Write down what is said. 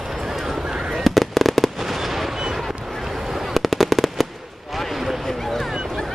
Trying, but it didn't work.